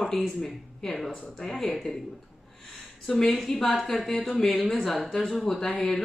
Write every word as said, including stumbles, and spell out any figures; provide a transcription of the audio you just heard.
Forties में hair loss होता है या हेयर थिनिंग होता है। सो male की बात करते हैं तो मेल में ज़्यादातर जो होता है हेयर।